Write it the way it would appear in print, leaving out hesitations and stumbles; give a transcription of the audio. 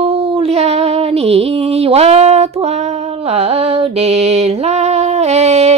lia ni wa thua lỡ để la.